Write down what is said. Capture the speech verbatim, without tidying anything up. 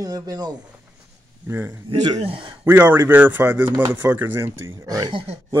Been over. Yeah, you just, we already verified this motherfucker's empty. All right.